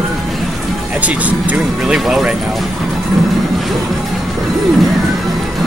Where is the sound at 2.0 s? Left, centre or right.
Centre.